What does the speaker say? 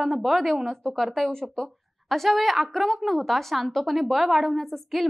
बळ देऊनच तो करता येऊ शकतो. अशा वेळी आक्रमक न होता शांतपणे बळ वाढवण्याचं स्किल.